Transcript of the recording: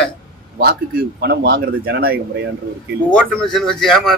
வாக்குக்கு பணம் வாங்குறது ஜனநாயக முறையான்ற ஒரு கேள்வி. ஓட்டு மிஷின் வச்சு ஏமா.